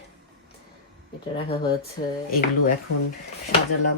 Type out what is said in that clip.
এটা রাখা হয়েছে। এগুলো এখন সাজালাম।